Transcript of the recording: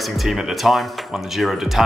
Team at the time, won the Giro d'Italia.